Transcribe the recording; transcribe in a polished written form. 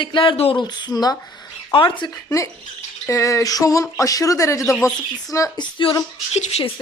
İstekler doğrultusunda artık ne şovun aşırı derecede vasıflısını istiyorum. Hiçbir şey istemiyorum.